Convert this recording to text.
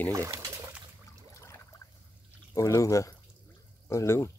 Nữa vậy? Ô lương hả? Ô lương.